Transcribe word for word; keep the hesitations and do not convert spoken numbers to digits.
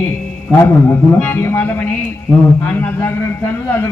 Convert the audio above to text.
काय म्हणलं तुला? ते मला म्हणे, हं. अण्णा, जागरण चालू झालं.